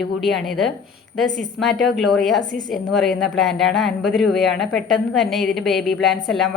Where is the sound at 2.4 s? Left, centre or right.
Right.